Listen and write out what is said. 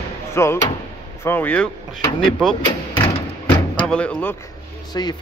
So, if I were you, I should nip up, have a little look, see if